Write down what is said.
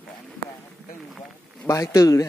3 hectare đấy.